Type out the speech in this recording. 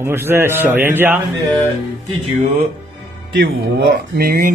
我们是在小严家。第九、第五，命运。